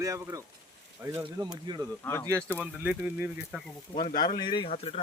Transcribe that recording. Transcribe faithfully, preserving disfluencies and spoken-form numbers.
ಆಗ್ಬೇಕ್ರಿ ಅವು. ಐದಾರು ದಿನ ಮಜ್ಜಿಗೆ ಇಡೋದು. ಮಜ್ಜಿಗೆ ಎಷ್ಟು? ಒಂದು ಲೀಟರ್ ನೀರಿಗೆ ಎಷ್ಟು ಹಾಕೋಬೇಕು? ಒಂದ್ ಬ್ಯಾರಲ್ ನೀರಿಗೆ ಹತ್ತು ಲೀಟರ್.